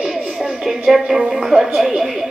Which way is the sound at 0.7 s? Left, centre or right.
Centre.